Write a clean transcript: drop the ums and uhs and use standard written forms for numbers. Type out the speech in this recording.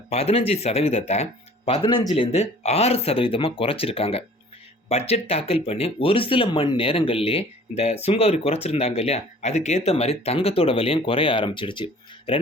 15% 15லேருந்து 6% குறைச்சிருக்காங்க. Budget தாக்கல் பண்ணி ஒரு சில மணி நேரங்கள்லேயே இந்த சுங்கவரி குறைச்சிருந்தாங்க இல்லையா, அதுக்கேற்ற மாதிரி தங்கத்தோட விலையும் குறைய ஆரம்பிச்சிடுச்சு.